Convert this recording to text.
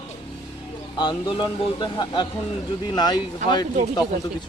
আন্দোলন বলতে হ্যাঁ, এখন যদি নাই হয় ঠিক, তখন তো কিছু।